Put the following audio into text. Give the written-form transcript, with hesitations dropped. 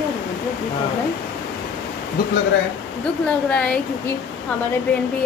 दुख लग रहा है, दुख लग रहा है क्योंकि हमारे बहन भी।